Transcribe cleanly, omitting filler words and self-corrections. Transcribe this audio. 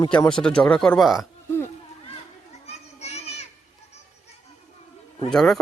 তুমি কি আমার সাথে ঝগড়া করবা? ঝগড়া।